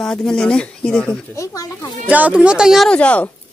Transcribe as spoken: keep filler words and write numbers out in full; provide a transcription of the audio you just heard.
बाद में लेने। ये देखो, जाओ तुम लोग तैयार हो जाओ।